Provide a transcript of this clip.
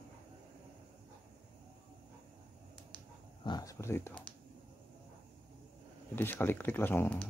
Nah, seperti itu. Jadi sekali klik langsung.